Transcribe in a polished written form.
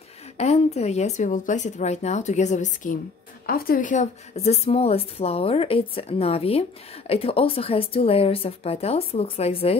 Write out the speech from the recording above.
And yes, we will place it right now together with Kim. After we have the smallest flower, it's Navi. It also has two layers of petals, looks like this.